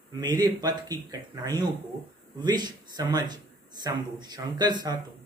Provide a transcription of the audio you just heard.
मेरे पथ की कठिनाइयों को विष समझ शंभु शंकर सा तुम।